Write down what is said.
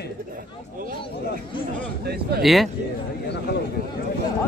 Iye?